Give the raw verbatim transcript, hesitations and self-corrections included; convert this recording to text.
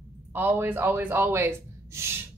Always, always, always, shh.